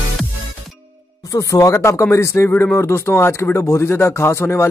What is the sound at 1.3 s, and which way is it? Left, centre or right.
Speech, left.